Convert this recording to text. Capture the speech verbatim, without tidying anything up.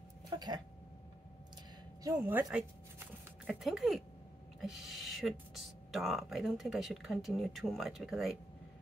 Okay. You know what? I, I think I, I should stop. I don't think I should continue too much because I.